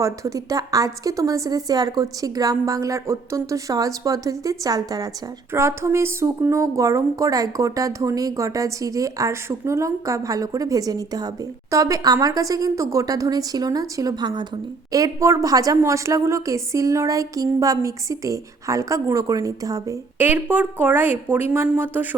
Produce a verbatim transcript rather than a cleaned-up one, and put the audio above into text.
পদ্ধতিটা আজকে তোমাদের সাথে শেয়ার করছি গ্রাম বাংলার অত্যন্ত সহজ পদ্ধতিতে চালতার আচার। প্রথমে শুকনো গরম কড়ায় গোটা ধনে, গোটা জিরে আর শুকনো লঙ্কা ভালো করে ভেজে নিতে হবে। তবে আমার কাছে কিন্তু গোটা ধনে ছিল না, ছিল ভাঙা ধনে। এরপর ভাজা মশলাগুলোকে শিলনোড়ায় কিংবা মিক্সিতে হালকা গুঁড়ো করে নিতে হবে। এরপর কড়াইয়ে পরিমাণ মতো।